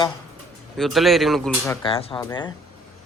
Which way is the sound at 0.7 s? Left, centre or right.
Centre.